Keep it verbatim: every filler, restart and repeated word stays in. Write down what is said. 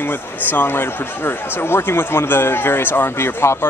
With songwriter, or so working with one of the various R and B or pop